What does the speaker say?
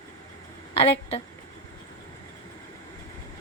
আরেকটা।